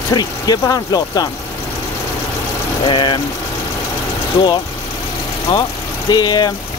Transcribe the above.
Trycker på handflatan. Så ja, det.